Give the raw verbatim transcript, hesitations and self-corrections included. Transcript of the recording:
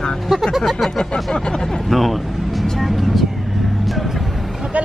No. Jackie Chan.